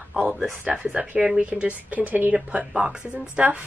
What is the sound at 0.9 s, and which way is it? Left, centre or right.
Speech, centre.